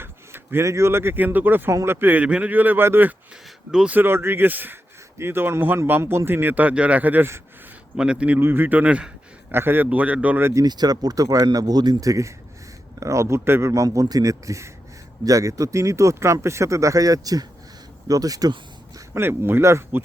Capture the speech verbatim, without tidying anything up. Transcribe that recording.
ভেনেজুয়েলাকে কেন্দ্র করে ফর্মুলা পেয়ে গেছে। ভেনেজুয়েলায় by the way Dolce Rodriguez, তিনি তো আমার মহান বামপন্থী নেতা, যার এক হাজার মানে তিনি লুই ভিটনের এক হাজার দু হাজার ডলারের জিনিস ছাড়া পড়তে পারেন না বহুদিন থেকে, অদ্ভুত টাইপের বামপন্থী নেত্রী জাগে। তো তিনি তো ট্রাম্পের সাথে দেখা যাচ্ছে যথেষ্ট, মানে মহিলার।